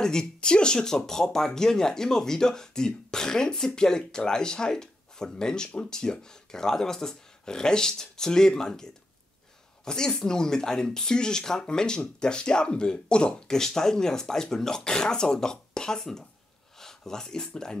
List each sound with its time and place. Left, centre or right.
0.0 s speech: centre